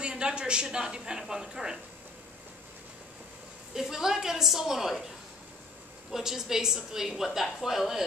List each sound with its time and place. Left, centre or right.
0.0 s a woman's voice: centre
3.7 s a woman's voice: centre
6.1 s a woman's voice: centre